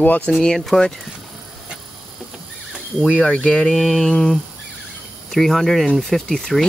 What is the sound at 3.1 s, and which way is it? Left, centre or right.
Speech, left.